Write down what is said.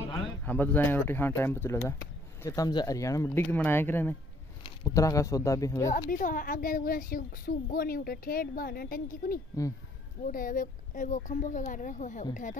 हाँ बस जाएंगे रोटी खाना टाइम पर चलो जा। ये तुम जो हरियाणा में डिग बनाया करे ने उतरा का सौदा भी हुआ। अभी तो आगे पूरा सुगो नहीं उठा ठेठ बहाना टंकी को नहीं। वो खंबो से गाड़ रहा है उठा।